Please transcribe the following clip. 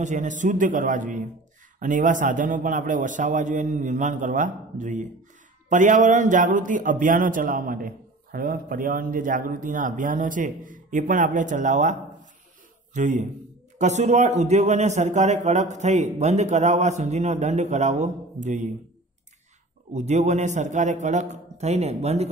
છે એને શુદ્ધ કરવા જોઈએ અને એવા સાધનો પણ આપણે વસાવવા જોઈએ અને નિર્માણ કરવા જોઈએ. પર્યાવરણ જાગૃતિ અભિયાનો ચલાવવા માટે, બરાબર, પર્યાવરણ જે જાગૃતિના અભિયાનો છે એ પણ આપણે ચલાવવા જોઈએ. કસૂરવાર ઉદ્યોગોને સરકારે કડક થઈ બંધ કરાવવા સુધીનો દંડ કરાવવો જોઈએ. ઉદ્યોગોને સરકારે કડક થઈને બંધ